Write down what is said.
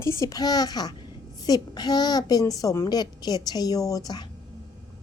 ที่15ค่ะ15เป็นสมเด็จเกศชโยจ้ะ